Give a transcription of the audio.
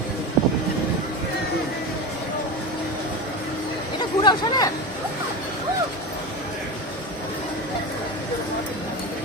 এটা ঘুরাও শোনা।